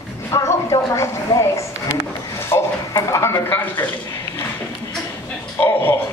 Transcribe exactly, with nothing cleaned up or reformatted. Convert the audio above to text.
I hope you don't mind my legs. Oh, on the contrary. Oh.